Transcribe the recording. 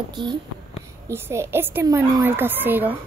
Aquí hice este manual casero.